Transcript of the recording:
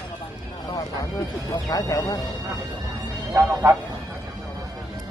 ต้องถามด้วยเราขายแถวไหม การลงครับ